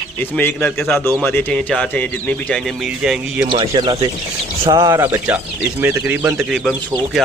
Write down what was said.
इसमें एक नर के साथ दो मादियाँ चाहिए, चार चाहिए, जितनी भी चाहिए मिल जाएंगी। ये माशाल्लाह से सारा बच्चा इसमें तकरीबन तकरीबन 100 के।